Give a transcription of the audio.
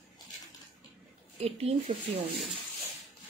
1850 only.